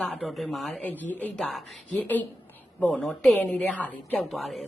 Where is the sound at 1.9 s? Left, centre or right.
Left.